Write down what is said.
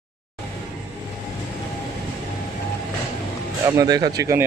आपने देखा चिकन।